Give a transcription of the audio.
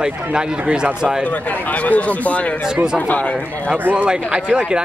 Like 90 degrees outside. School's on fire. School's on fire. Well, like, I feel like it.